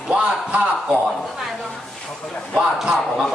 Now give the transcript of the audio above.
วาดภาพก่อน วาดภาพออกมา